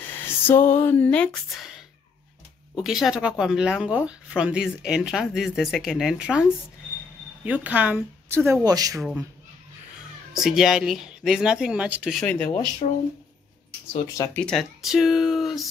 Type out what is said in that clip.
So next, ukishatoka kwa mlango from this entrance, this is the second entrance, you come to the washroom. Sijali, there's nothing much to show in the washroom, so tutapita tu.